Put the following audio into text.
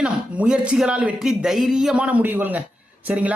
முயற்சிகளால் வெற்றி, தைரியமான முடிவுகள்ங்க. சரிங்களா?